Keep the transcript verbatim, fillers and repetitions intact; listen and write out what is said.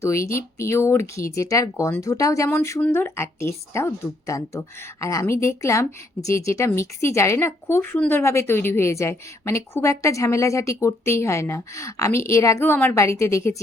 তৈরি পিওর ঘি, যেটার গন্ধটাও যেমন সুন্দর আর টেস্টটাও দুর্দান্ত। আর আমি দেখলাম যে যেটা মিক্সি জারে না খুব সুন্দরভাবে তৈরি হয়ে যায়, মানে খুব একটা ঝামেলাঝাটি করতেই হয় না। আমি এর আগেও আমার বাড়িতে দেখেছি।